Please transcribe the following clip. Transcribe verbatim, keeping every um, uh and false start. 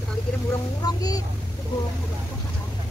Sekali kirim urung-urung ki.